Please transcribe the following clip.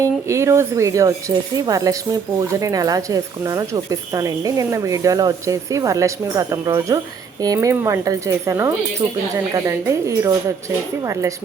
ఈరోజు వీడియో వచ్చేసి వరలక్ష్మి పూజ నేను ఎలా చేసుకున్నానో చూపిస్తానండి. నిన్న వీడియోలో వచ్చేసి వరలక్ష్మి వ్రతం రోజు ఏమేం వంటలు చేశానో చూపించాను కదండి. ఈరోజు వచ్చేసి వరలక్ష్మి